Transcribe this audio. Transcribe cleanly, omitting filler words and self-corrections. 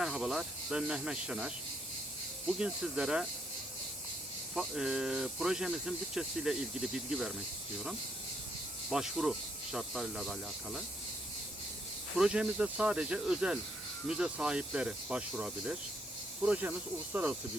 Merhabalar, ben Mehmet Şener. Bugün sizlere projemizin bütçesiyle ilgili bilgi vermek istiyorum. Başvuru şartlarıyla da alakalı. Projemizde sadece özel müze sahipleri başvurabilir. Projemiz uluslararası bir